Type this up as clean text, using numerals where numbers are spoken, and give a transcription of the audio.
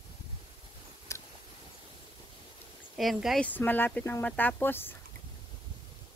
Ayan guys, malapit nang matapos.